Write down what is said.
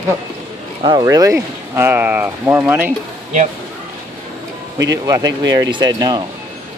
Oh, really? More money? Yep. We did. I think we already said no.